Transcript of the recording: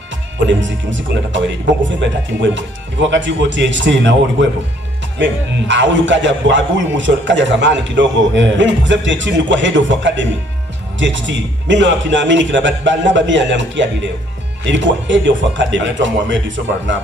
Kwenye muziki, muziki unataka weledi. Bongo Flava haitaki mbwembwe. Hivyo wakati yuko THT na wewe ulikuwepo? Mimi? Ah, huyu kaja, huyu mwisho kaja zamani kidogo. Mimi kwa sababu THT nilikuwa head of academy. THT. Mimi wakinaamini kina Barnaba mimi anamkia hadi leo. Nilikuwa head of academy. Anaitwa Mohamed, sio Barnaba.